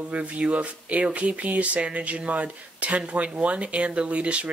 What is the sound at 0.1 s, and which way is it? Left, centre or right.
Speech, right.